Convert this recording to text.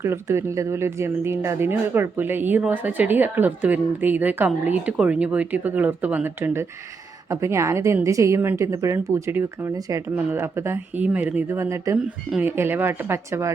കിളിർത്ത് വരുന്നില്ല. അതുപോലെ ഒരു ജമന്തി ഉണ്ട്, അതിന് ഒരു കുഴപ്പമില്ല. ഈ റോസാ ചെടി കിളിർത്ത് വരുന്നത്. ഇത് കംപ്ലീറ്റ് കൊഴിഞ്ഞു പോയിട്ട് ഇപ്പോൾ കിളിർത്ത് വന്നിട്ടുണ്ട്. അപ്പോൾ ഞാനിത് എന്ത് ചെയ്യും വേണ്ടി ഇരുന്നപ്പോഴാണ് പൂച്ചെടി വെക്കാൻ വേണ്ടി ചേട്ടൻ വന്നത്. അപ്പോൾ ഇതാ ഈ മരുന്ന്, ഇത് വന്നിട്ട് ഇലവാട്ട പച്ചവാട്ട.